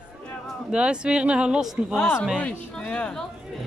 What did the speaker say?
Dat is weer een gelosten volgens mij. Oei, ja.